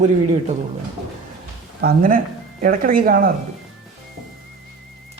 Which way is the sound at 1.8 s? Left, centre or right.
Right.